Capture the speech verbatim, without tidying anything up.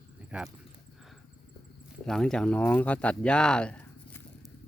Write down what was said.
นะครับ หลังจากน้องเขาตัดหญ้า